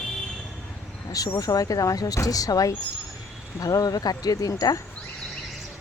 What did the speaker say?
শুভ সবাইকে জামাই ষষ্ঠী, সবাই ভালোভাবে কাটিয়ে দিনটা।